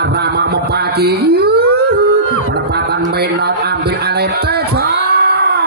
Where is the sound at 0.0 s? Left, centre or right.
Right.